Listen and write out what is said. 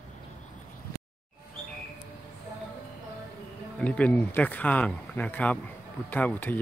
อันนี้เป็นด้านข้างนะครับพุทธอุทย